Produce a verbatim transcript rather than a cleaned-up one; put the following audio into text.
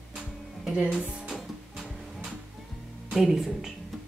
It is baby food.